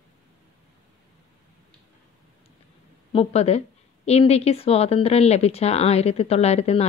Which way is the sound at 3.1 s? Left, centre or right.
Left.